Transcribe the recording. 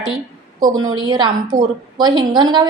कोगनोळी, रामपूर व हिंगणगाव.